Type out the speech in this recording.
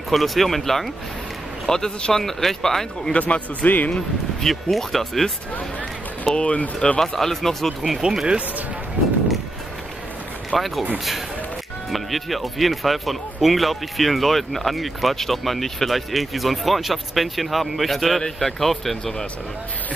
Kolosseum entlang. Und es ist schon recht beeindruckend, das mal zu sehen, wie hoch das ist und was alles noch so drumrum ist. Beeindruckend. Man wird hier auf jeden Fall von unglaublich vielen Leuten angequatscht, ob man nicht vielleicht irgendwie so ein Freundschaftsbändchen haben möchte. Ganz ehrlich, wer kauft denn sowas? Also.